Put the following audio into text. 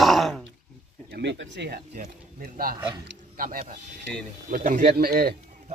Yummy. Pepsi hả? Mirinda. Cam ép hả? Pepsi này. Nó chẳng giết mẹ.